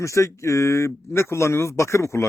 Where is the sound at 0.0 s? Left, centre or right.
Left.